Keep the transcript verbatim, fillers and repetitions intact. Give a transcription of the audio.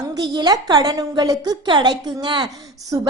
வங்கியில கடன் உங்களுக்கு கிடைக்குங்க. சுப.